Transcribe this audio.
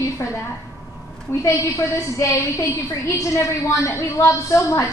You for that. We thank you for this day. We thank you for each and every one that we love so much.